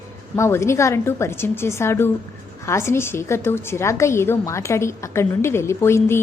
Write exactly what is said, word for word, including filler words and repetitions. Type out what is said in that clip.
మా వదినగారంటూ పరిచయం చేశాడు. హాసిని శేఖర్తో చిరాగ్గా ఏదో మాట్లాడి అక్కడి నుండి వెళ్ళిపోయింది.